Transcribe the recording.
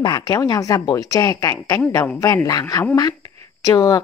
Bà kéo nhau ra bụi tre cạnh cánh đồng ven làng hóng mát. Chưa.